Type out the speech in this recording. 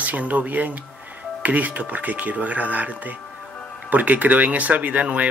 Haciendo bien. Cristo, porque quiero agradarte, porque creo en esa vida nueva.